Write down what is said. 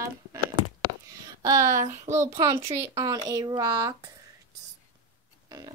I don't know. Little palm tree on a rock. I don't know.